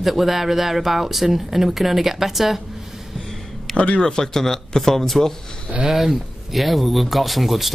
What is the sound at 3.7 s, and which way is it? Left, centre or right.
Speech, left.